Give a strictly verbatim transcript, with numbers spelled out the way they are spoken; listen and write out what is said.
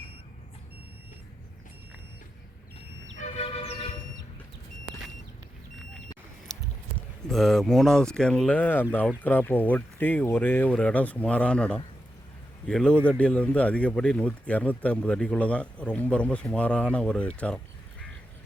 இந்த மூணாவது ஸ்கேனில் அந்த அவுட் கிராப்பை ஒட்டி ஒரே ஒரு இடம், சுமாரான இடம். எழுபது அடியிலேருந்து அதிகப்படி நூற்றி இரநூத்தி ஐம்பது அடிக்குள்ளே தான். ரொம்ப ரொம்ப சுமாரான ஒரு சரம்.